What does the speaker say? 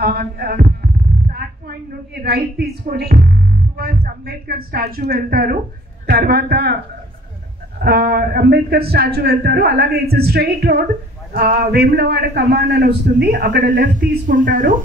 Start point నుండి right తీసుకొని towards Ambedkar statue వెళ్తారు. తర్వాత అంబేద్కర్ స్టాచ్యూ వెళ్తారు. అలాగే it's straight road, Vemulawada కమాన్ అని వస్తుంది, అక్కడ లెఫ్ట్ తీసుకుంటారు.